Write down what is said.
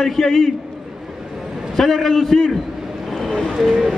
El GIEI se ha de reducir.